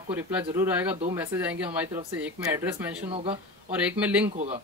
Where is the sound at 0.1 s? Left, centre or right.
Centre.